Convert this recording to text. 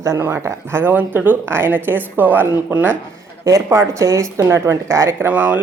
అన్నమాట. భగవంతుడు ఆయన చేసుకోవాలనుకున్న ఏర్పాటు చేయిస్తున్నటువంటి కార్యక్రమంలో.